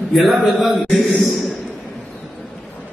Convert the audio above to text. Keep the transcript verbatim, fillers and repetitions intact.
ఎలా వెళ్ళాలి?